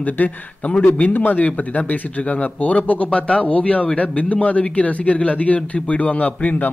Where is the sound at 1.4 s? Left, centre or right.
Left.